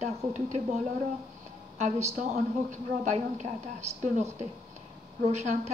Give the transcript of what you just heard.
در خطوط بالا را اوستا آن حکم را بیان کرده است. دو نقطه. روشن‌تر.